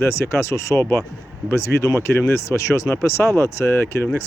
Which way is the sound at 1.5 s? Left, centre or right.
Left.